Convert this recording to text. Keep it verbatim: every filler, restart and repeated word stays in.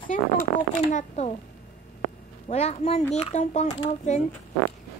Saan pang open na to? Wala man ditong pang open.